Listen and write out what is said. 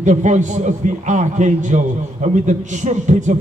The voice of the archangel and with the trumpet of